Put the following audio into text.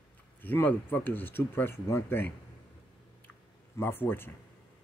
Cause you motherfuckers is too pressed for one thing. My fortune.